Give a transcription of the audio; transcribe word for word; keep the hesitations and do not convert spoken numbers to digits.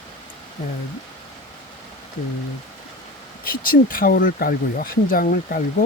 에, 그 키친타올을 깔고요. 한 장을 깔고.